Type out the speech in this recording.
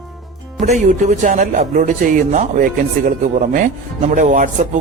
നമ്മുടെ YouTube channel upload ചെയ്യുന്ന വേക്കൻസികൾക്ക് പുറമെ നമ്മുടെ വാട്സപ്പ്.